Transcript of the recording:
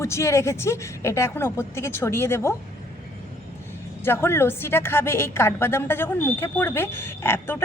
কুচিয়ে রেখেছি, এটা এখন ওপর থেকে ছড়িয়ে দেব। যখন লস্যিটা খাবে, এই কাঠবাদামটা যখন মুখে পড়বে, এতটা।